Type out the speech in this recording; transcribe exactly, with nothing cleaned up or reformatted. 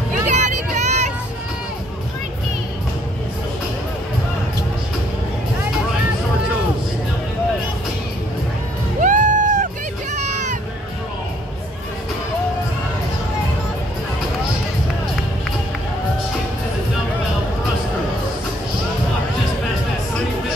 You got it, Josh! Brian Sorto still in that lead. Woo! Good job! Into the dumbbell thrusters. Up just past that three minute.